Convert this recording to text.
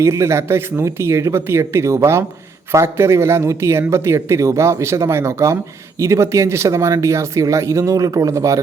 Field latex 178 രൂപ, factory വില 188 രൂപ. വിശദമായി നോക്കാം. 25% DRC ഉള്ള 200 ലിറ്റർ കൊള്ളുന്ന ബാരൽ.